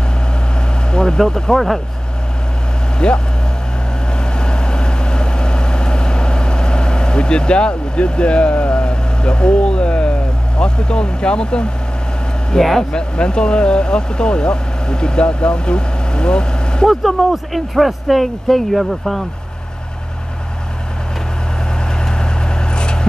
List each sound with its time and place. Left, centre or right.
0.9 s speech: centre
3.0 s speech: left
4.2 s vehicle: left
10.6 s speech: left
12.5 s speech: centre
12.9 s speech: left
16.9 s speech: centre
22.0 s vehicle: left